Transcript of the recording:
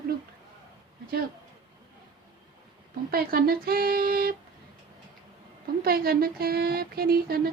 ลูก เจ้า ผมไปก่อนนะครับ ผมไปก่อนนะครับ แค่นี้ก่อนนะ